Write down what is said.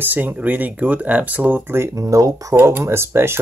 Really good, absolutely no problem, especially.